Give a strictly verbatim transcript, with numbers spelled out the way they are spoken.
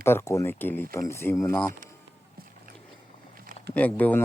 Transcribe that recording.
Тепер коники ліпимо з гімна. Ну, якби воно.